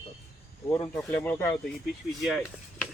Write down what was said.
वरून ठोकल्यामुळे काय होतं, ही पिशवी जी आहे.